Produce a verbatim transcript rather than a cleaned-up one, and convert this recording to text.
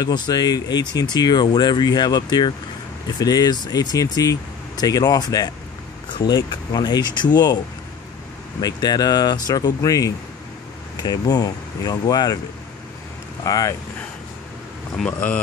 Gonna say A T and T or whatever you have up there. If it is A T and T, take it off that. Click on H two O. Make that uh circle green. Okay, boom. You're gonna go out of it. All right. I'm gonna uh,